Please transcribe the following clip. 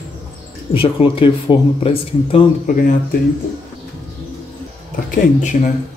Eu já coloquei o forno para esquentando, para ganhar tempo. Tá quente, né?